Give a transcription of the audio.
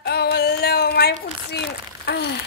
Aoleu, mai puțin. Ah.